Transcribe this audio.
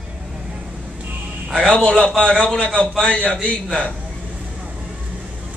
Hagamos la paz, hagamos una campaña digna.